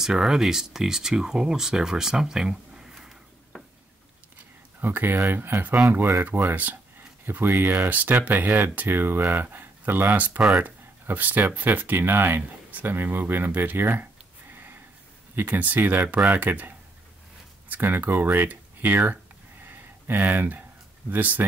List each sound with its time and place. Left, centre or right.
0.0 s speech: centre
4.7 s speech: right
15.3 s speech: right
19.6 s a sound: right
20.2 s speech: right